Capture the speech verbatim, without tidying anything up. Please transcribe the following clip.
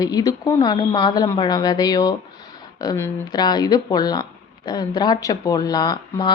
இதுக்கும் நான் மாதுளம்பழம் விதையோ திரா இது போடலாம், திராட்சை போடலாம், மா.